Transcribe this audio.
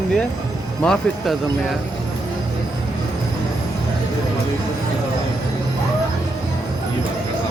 Diye. Mahvetti adamı ya.